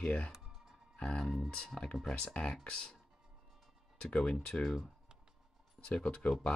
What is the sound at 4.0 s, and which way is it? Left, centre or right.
Speech, centre.